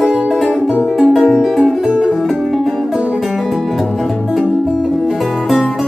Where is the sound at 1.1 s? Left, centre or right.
Centre.